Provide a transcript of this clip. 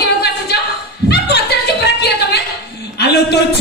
ଆସିଛ? ପଚାରୁଛି ପରା, କିଏ ତମେ? ଆଲୋ, ତୋ।